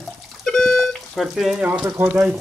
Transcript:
करते हैं यहाँ पे खोदाई।